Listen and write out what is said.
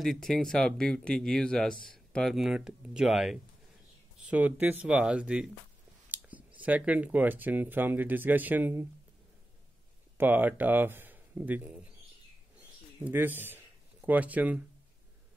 The things of beauty gives us permanent joy. So this was the second question from the discussion part of this question.